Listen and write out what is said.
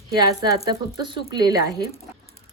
हे असं आता फक्त सुकलेलं आहे.